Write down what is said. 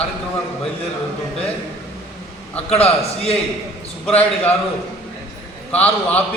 కార్యక్రమానికి బయలుదేరి వెళ్తుంటే అక్కడ సిఐ సుబ్బరాయుడు గారు కారు ఆపి.